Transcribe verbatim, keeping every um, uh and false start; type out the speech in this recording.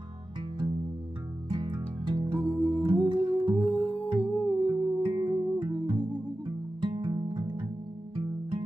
(no speech)